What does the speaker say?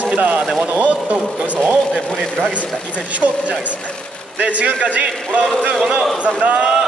네, 원어 또 여기서 보내드리도록 하겠습니다. 인사해 주시고 퇴장하겠습니다. 네, 지금까지 돌아오는 원어 감사합니다.